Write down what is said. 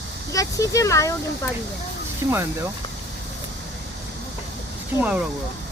이게 치즈 마요 김밥이죠. 치킨 마요인데요? 치킨 마요라고요.